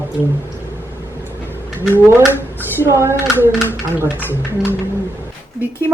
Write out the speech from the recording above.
6월, 7월은 안 갔지. 미키.